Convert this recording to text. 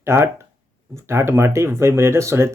TAT માટે વયમર્યાદા.